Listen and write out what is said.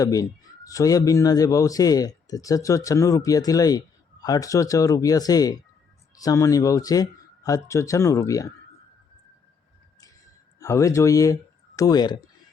સોયાબીનના જે ભાવ છે તે 696 રૂપિયાથી લઈ 806 રૂપિયા છે. સામાન્ય ભાવ છે 796 રૂપિયા. હવે જોઈએ તુવેર.